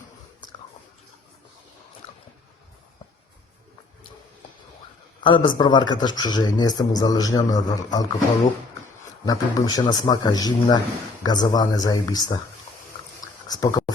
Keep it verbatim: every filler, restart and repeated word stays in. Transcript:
Ale bez browarka też przeżyję. Nie jestem uzależniony od alkoholu. Napiłbym się na smaka. Zimne, gazowane, zajebiste. Spoko.